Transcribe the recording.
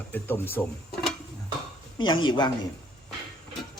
เป็นต้มส้ม มีหยังอีกบ้างนี่